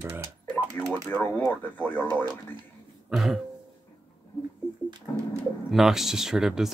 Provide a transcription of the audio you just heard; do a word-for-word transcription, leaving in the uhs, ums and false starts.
Bruh. You will be rewarded for your loyalty. Knox just straight up does.